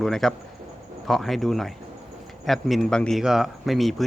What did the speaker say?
ดูนะครับ เพาะให้ดูหน่อย แอดมินบางทีก็ไม่มีพื้น